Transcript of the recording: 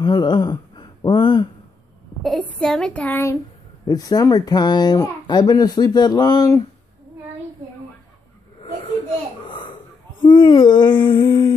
Hello? What? It's summertime. It's summertime. Yeah. I've been asleep that long? No, you didn't. Yes, you did.